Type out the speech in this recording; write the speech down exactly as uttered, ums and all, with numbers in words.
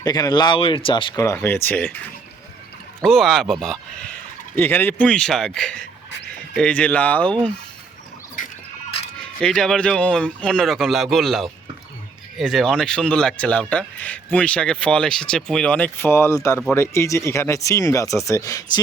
এখানে লাউয়ের চাষ করা হয়েছে। ও আ বাবা, এখানে যে পুঁই শাক, এই যে লাউ, এইটা আবার যে অন্যরকম লাউ, গোল লাউ। এই যে অনেক সুন্দর লাগছে লাউটা। পুঁই শাকের ফল এসেছে, পুঁইর অনেক ফল। তারপরে এই যে এখানে সিম গাছ আছে।